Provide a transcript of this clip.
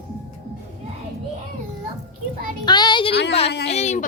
লক্ষ্মী বাড়ি। আয়, এই যে রিম্পা, এই যে রিম্পা।